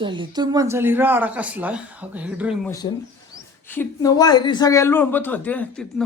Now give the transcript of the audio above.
झाली. तुम्ही माणसाला राडा कसला हा का? हे ड्रिल मशीन हिथनं वायरी सगळ्या लोंबत होते तिथनं.